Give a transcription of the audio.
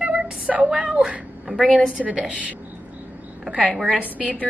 That worked so well. I'm bringing this to the dish. Okay, we're gonna speed through.